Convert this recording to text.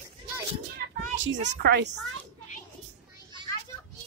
Jesus Christ.